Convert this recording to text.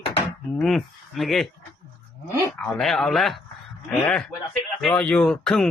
โอเค เอาแล้ว เอาแล้ว รออยู่ครึ่ง